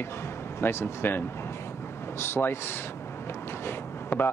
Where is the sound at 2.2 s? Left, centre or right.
Left.